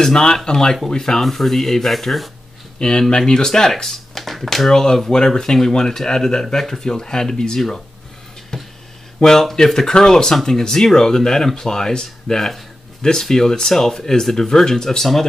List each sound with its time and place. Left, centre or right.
0.0 s speech: centre
2.8 s speech: centre
8.5 s a sound: centre
9.2 s speech: centre